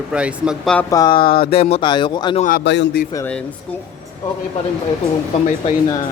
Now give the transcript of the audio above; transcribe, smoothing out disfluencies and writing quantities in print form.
Price. Magpapa-demo tayo kung ano nga ba yung difference, kung okay pa rin ba itong pamaypay na.